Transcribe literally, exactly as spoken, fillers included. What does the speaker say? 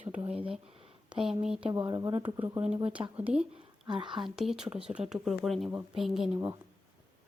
ছোটো হয়ে যায়। তাই আমি এটা বড় বড় টুকরো করে নেব চাকু দিয়ে, আর হাত দিয়ে ছোট ছোট টুকরো করে নেব, ভেঙে নেব।